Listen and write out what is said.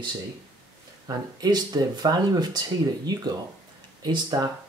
And is the value of t that you got, is that